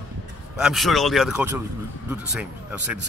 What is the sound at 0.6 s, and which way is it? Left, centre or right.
Speech, centre.